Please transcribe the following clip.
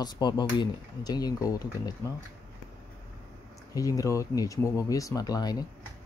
Hotspot របស់វានេះអញ្ចឹងយើង go to connect មកហើយយើងរកនេះឈ្មោះរបស់វា Smart Life នេះ។